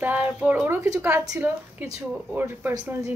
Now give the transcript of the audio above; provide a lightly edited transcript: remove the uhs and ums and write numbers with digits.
তারপর ওরও কিছু কাজ ছিল, কিছু ওর পার্সোনাল।